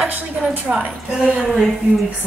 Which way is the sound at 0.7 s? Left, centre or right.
Right.